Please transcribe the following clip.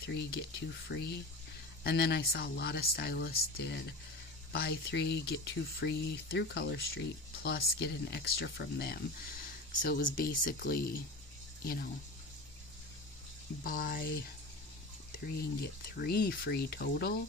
3, get 2 free. And then I saw a lot of stylists did buy 3, get 2 free through Color Street, plus get an extra from them. So it was basically, you know, buy 3 and get 3 free total.